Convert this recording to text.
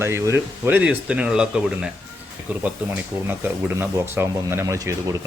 ഈ ഒരു ദിവസത്തിനുള്ളതൊക്കെ വിടുന്നത്, മണിക്കൂർ 10 മണിക്കൂറിനൊക്കെ വിടുന്ന ബോക്സ് ആകുമ്പോൾ ഇങ്ങനെ നമ്മൾ ചെയ്ത് കൊടുക്കണം.